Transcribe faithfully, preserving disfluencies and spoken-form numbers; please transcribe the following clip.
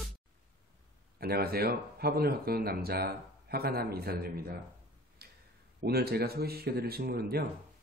안녕하세요. 화분을 가꾸는 남자 화가남 인사드립니다. 오늘 제가 소개시켜드릴 식물은요.